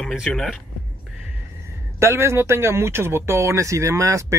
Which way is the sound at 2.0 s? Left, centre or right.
Right.